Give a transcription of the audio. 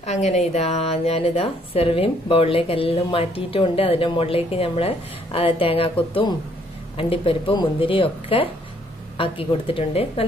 അങ്ങനെ ഇതാ ഞാനിതാ സെർവിങ് ബൗളിലേക്കെല്ലാം മാറ്റിയിട്ടുണ്ട്. അതിന്റെ മുകളിലേക്ക് നമ്മളെ തേങ്ങാക്കൊത്തും അണ്ടിപ്പരിപ്പും മുന്തിരിയും ഒക്കെ ആക്കി കൊടുത്തിട്ടുണ്ട്.